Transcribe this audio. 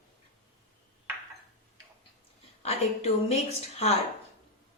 আর একটু mixed herb.